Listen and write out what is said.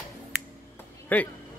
Hey.